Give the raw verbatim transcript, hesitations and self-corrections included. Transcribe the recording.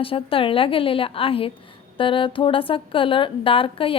अशा तळल्या गेलेल्या आहेत. तर थोडासा कलर डार्क.